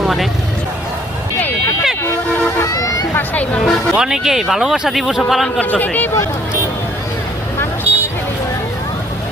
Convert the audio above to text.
মানে অনেকেই ভালোবাসা দিবস পালন করতেছে।